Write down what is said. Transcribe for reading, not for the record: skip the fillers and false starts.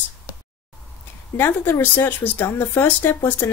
Now that the research was done, the first step was to